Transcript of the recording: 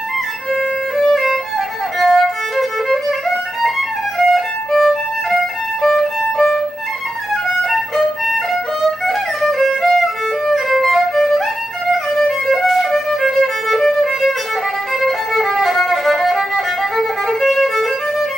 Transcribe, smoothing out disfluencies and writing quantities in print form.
(no speech)